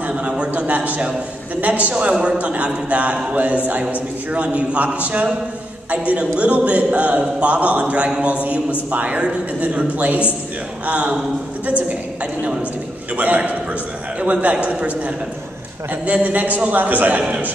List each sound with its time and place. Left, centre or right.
0.1 s a sound: right
1.6 s a capella: right
13.1 s a capella: right
16.7 s a man's voice: right